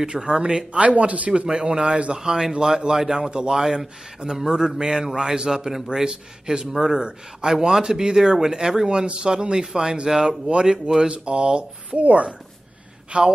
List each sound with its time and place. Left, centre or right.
0.0 s speech: right
0.7 s speech: right
1.5 s speech: right
2.1 s speech: centre
3.6 s speech: centre
10.4 s speech: right
12.0 s speech: right